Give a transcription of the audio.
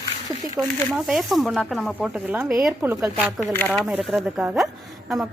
சுற்றி கொஞ்சமாக வேப்பம் புண்ணாக்கு நம்ம போட்டுக்கலாம். வேர்ப்புழுக்கள் தாக்குதல் வராமல் இருக்கிறதுக்காக நம்ம.